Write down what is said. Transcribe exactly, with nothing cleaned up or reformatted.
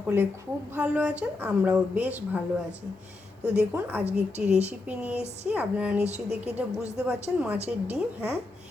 সকলে খুব ভালো আছেন, আমরাও বেশ ভালো আছি। তো দেখুন, আজকে একটি রেসিপি নিয়ে এসেছি, আপনারা নিশ্চয়ই দেখে এটা বুঝতে পারছেন, মাছের ডিম। হ্যাঁ।